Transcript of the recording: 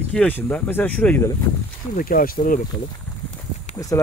2 yaşında. Mesela şuraya gidelim. Şuradaki ağaçlara da bakalım. Mesela.